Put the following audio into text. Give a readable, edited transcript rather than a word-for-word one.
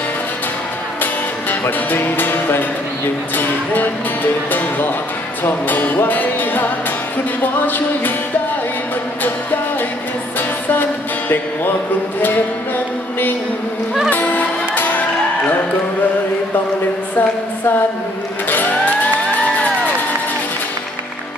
มันไม่ได้เป็นอย่างที่เห็นเลยตลอดท่องเอาไว้หากคุณหมอช่วยหยุดได้มันก็ได้แค่สั้นๆเด็กมอกรุงเทพนั่งนิ่ง เราก็เลยต้องเล่นสั้นๆ